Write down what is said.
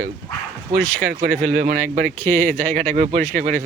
পরিষ্কার করে ফেলবে, মানে একবারে খেয়ে জায়গাটা একবারে পরিষ্কার করে।